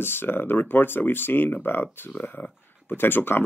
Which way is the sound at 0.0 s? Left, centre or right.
Left.